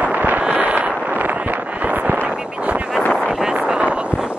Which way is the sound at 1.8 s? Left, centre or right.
Right.